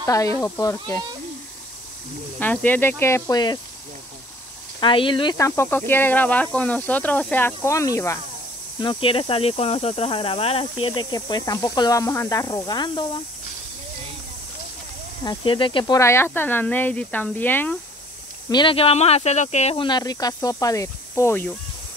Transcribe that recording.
Dijo, porque así es de que pues ahí Luis tampoco quiere grabar con nosotros, o sea, Comi va. No quiere salir con nosotros a grabar, así es de que pues tampoco lo vamos a andar rogando, va. Así es de que por allá está la Neidy también. Miren que vamos a hacer lo que es una rica sopa de pollo.